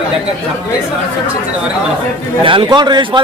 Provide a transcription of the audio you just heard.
దగ్గర తప్పు చేసిన వాడిని శిక్షించడం వరకు మన పని. ఎన్కౌంటర్ చేసి.